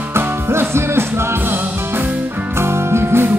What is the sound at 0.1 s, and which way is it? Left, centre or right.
Music, right.